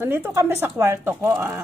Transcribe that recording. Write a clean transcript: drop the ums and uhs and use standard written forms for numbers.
Nandito kami sa kwarto ko.